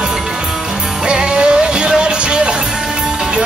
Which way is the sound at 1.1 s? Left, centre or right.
Right.